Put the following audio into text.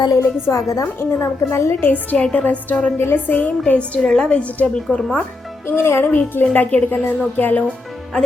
മസാലയിലേക്ക് സ്വാഗതം. ഇന്ന് നമുക്ക് നല്ല ടേസ്റ്റി ആയിട്ട് റെസ്റ്റോറൻറ്റിലെ സെയിം ടേസ്റ്റിലുള്ള വെജിറ്റബിൾ കുറുമ എങ്ങനെയാണ് വീട്ടിലുണ്ടാക്കിയെടുക്കുന്നത് നോക്കിയാലോ.